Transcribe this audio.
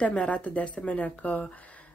Mi arată de asemenea că